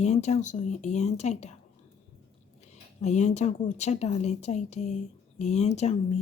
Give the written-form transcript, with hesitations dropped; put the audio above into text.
ရမ်းခြောက်ဆိုရင်အရမ်းကြိုက်တာပဲ။ငရမ်းခြောက်ကိုချက်တာလည်းကြိုက်တယ်။ငရမ်းခြောက်မီ။